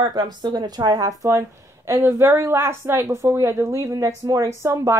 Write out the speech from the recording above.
But I'm still going to try to have fun. And the very last night before we had to leave the next morning, somebody